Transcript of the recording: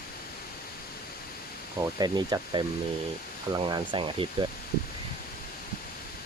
โหเต็นท์นี้จัดเต็มมีพลังงานแสงอาทิตย์ด้วย